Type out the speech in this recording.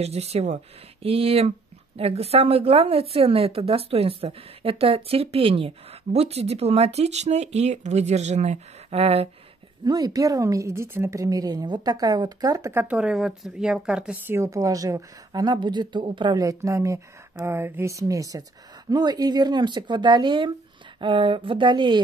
Прежде всего. И самое главное ценное это достоинство – это терпение. Будьте дипломатичны и выдержаны. Ну и первыми идите на примирение. Вот такая вот карта, которую вот я карта силы положила, она будет управлять нами весь месяц. Ну и вернемся к водолеям. Водолеи.